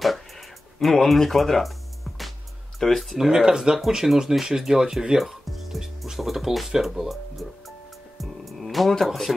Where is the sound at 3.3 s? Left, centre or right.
Right; by 6.4 s centre.